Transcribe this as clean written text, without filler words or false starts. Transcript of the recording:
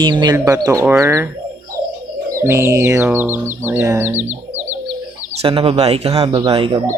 Female ba to or male? Ayan. Sana babae ka ha, babae ka.